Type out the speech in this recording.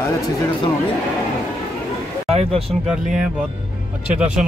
आज अच्छे से दर्शन हो गए। सारे दर्शन कर लिए हैं, बहुत अच्छे दर्शन।